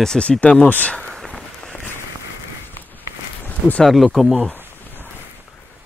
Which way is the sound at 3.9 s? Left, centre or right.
Centre.